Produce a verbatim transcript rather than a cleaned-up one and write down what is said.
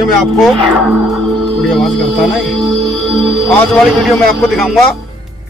मैं आपको थोड़ी आवाज करता ना, आज वाली वीडियो में आपको दिखाऊंगा।